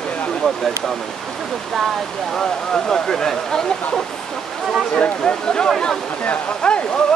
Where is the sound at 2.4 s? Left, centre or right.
Centre.